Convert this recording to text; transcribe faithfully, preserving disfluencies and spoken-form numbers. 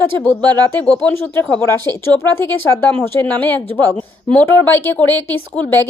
কাছে বুধবার রাতে গোপন সূত্রে খবর আসে, চোপড়া থেকে সাদ্দাম হোসেন নামে এক যুবক মোটর বাইকে করে একটি স্কুল ব্যাগে।